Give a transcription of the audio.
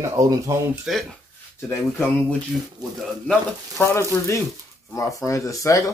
Odom's Homestead. Today we coming with you with another product review from our friends at Sagawa.